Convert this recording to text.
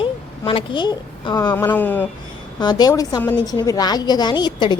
మనకి మనం దేవుడికి సంబంధించినవి రాగి కానీ ఇత్తడి.